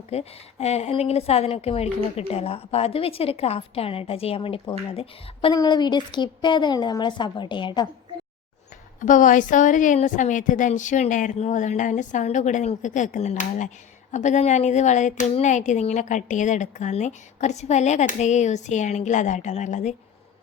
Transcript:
എന്തെങ്കിലും സാധനമൊക്കെ മേടിക്കുമ്പോൾ കിട്ടുമല്ലോ. അപ്പോൾ അത് വെച്ചൊരു ക്രാഫ്റ്റാണ് കേട്ടോ ചെയ്യാൻ വേണ്ടി പോകുന്നത്. അപ്പോൾ നിങ്ങൾ വീഡിയോ സ്കിപ്പ് ചെയ്യാതെ കണ്ട് നമ്മളെ സപ്പോർട്ട് ചെയ്യാം കേട്ടോ. അപ്പോൾ വോയിസ് ഓവർ ചെയ്യുന്ന സമയത്ത് ധനുഷു ഉണ്ടായിരുന്നു, അതുകൊണ്ട് അവന്റെ സൗണ്ട് കൂടെ നിങ്ങൾക്ക് കേൾക്കുന്നുണ്ടാവും അല്ലേ. അപ്പോൾ ഇതാ ഞാനിത് വളരെ തിന്നായിട്ട് ഇതിങ്ങനെ കട്ട് ചെയ്തെടുക്കുകയെന്ന്. കുറച്ച് വലിയ കത്രിക യൂസ് ചെയ്യുകയാണെങ്കിൽ അതാട്ടോ നല്ലത്.